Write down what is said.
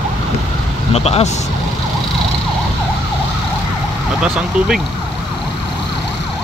Mataas. Mataas ang tubig.